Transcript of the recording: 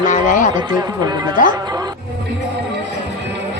കാണാനായി അകത്തേക്ക് പോകുന്നത്.